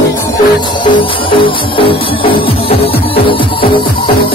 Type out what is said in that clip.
(no speech)